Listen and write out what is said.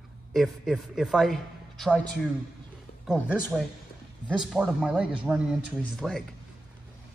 If I try to go this way, this part of my leg is running into his leg.